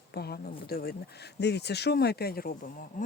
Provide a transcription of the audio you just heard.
Погано буде видно. Дивіться, що ми опять робимо. Ми